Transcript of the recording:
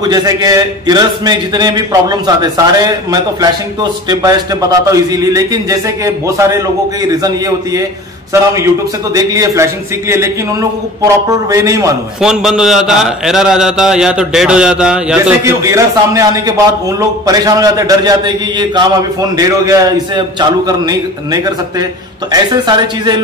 जैसे कि एरर्स में जितने भी प्रॉब्लम्स आते हैं सारे, मैं तो फ्लैशिंग तो step by step बताता हूँ इजीली, लेकिन जैसे कि बहुत सारे लोगों की रीजन ये होती है, सर हम यूट्यूब से तो देख लिए, फ्लैशिंग सीख लिए, लेकिन उन लोगों को प्रॉपर वे नहीं मालूम है। फोन बंद हो जाता, एरर आ जाता, या तो डेड हो जाता, या तो जैसे कि एरर सामने आने के बाद उन लोग परेशान हो जाते हैं, डर जाते हैं कि ये काम अभी फोन डेड हो गया है, इसे अब चालू नहीं कर सकते। तो ऐसे सारे चीजें।